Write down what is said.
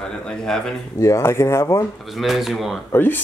I didn't let you have any. Yeah, I can have one? Have as many as you want. Are you